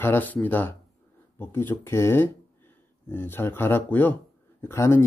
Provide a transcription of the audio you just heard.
갈았습니다. 먹기 좋게 잘 갈았고요. 가는.